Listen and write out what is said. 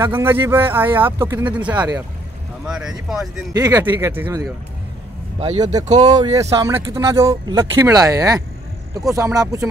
गंगा जी पे आए आप तो कितने दिन से आ रहे हैं आप? हमारे जी 5 दिन। ठीक है, ठीक है, ठीक, समझ गया। भाइयों देखो ये सामने कितना जो लखी मेला है, हैं? देखो सामने आपको।